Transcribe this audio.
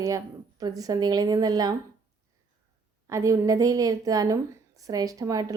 പ്രതിസന്ധികളിൽ നിന്നെല്ലാം അതിഉന്നതിയിലെത്താനും ശ്രേഷ്ഠമായിട്ടുള്ള.